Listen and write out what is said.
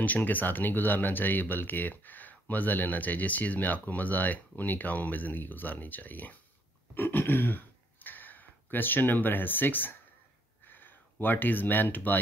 Tension के साथ नहीं गुजारना चाहिए, बल्कि मज़ा लेना चाहिए। जिस चीज़ में आपको मज़ा आए, उन्हीं कामों में ज़िंदगी गुजारनी चाहिए। क्वेश्चन नंबर है 6, What is meant by